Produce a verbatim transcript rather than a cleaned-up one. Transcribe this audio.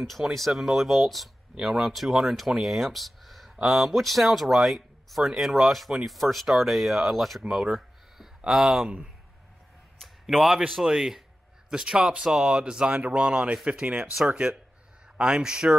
twenty-seven millivolts, you know, around two hundred twenty amps, um, which sounds right for an inrush when you first start a uh, electric motor. Um, you know, obviously, this chop saw designed to run on a fifteen amp circuit. I'm sure.